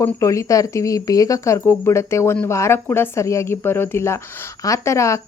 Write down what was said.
ತೊಳಿತಾ ಇರ್ತೀವಿ, ಬೇಗ ಕರ್ಗೋಗ್ಬಿಡುತ್ತೆ, ಒಂದು ವಾರ ಕೂಡ ಸರಿಯಾಗಿ ಬರೋದಿಲ್ಲ. ಆ ಥರ.